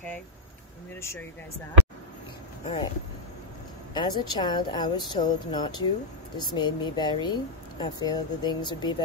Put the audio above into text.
Okay, I'm going to show you guys that. Alright. As a child, I was told not to. This made me very, I feel the things would be